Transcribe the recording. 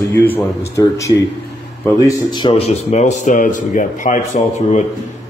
A used one, it was dirt cheap. But at least it shows just metal studs. We got pipes all through it.